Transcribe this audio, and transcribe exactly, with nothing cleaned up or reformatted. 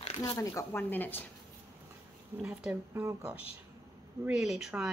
Now I've only got one minute. I'm gonna have to, oh gosh, really try.